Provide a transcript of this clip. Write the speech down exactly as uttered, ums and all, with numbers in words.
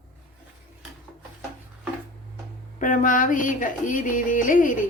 മാവ് ഈ ഈ രീതിയിൽ ഇരിക്കും.